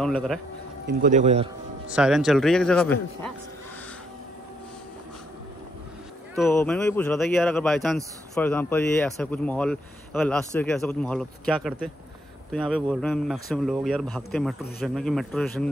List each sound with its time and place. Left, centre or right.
0.0 s speech: centre
0.8 s a man's voice: right
1.9 s speech: centre
6.3 s speech: centre